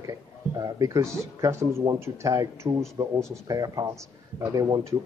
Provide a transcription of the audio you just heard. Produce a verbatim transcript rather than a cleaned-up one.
Okay, uh, because customers want to tag tools but also spare parts. Uh, they want to